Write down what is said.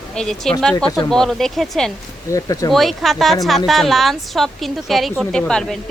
এই যে চেম্বার কত বড় দেখেছেন, বই খাতা ছাতা লাঞ্চ সব কিন্তু ক্যারি করতে পারবেন।